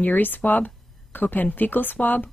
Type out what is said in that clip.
Uri swab, Copan fecal swab,